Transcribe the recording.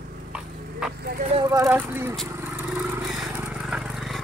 गेल्या बार असली.